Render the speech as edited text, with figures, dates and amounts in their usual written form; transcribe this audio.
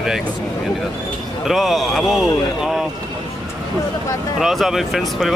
रहेको छौँ यहाँनिर। र अब र अझ हामी फ्रेन्ड्स परिवार।